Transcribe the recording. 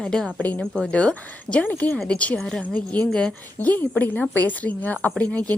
அப்படின்னும் போது ஜானகி அதிர்ச்சி ஆடுறாங்க. ஏங்க ஏன் இப்படிலாம் பேசுறீங்க அப்படின்னா?